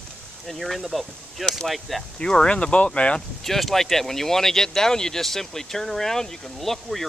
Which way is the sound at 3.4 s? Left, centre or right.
Centre.